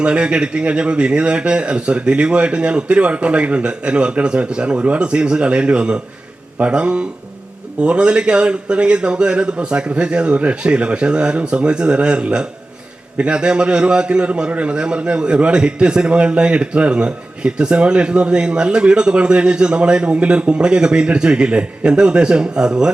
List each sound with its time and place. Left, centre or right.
0.0 s a man's voice: right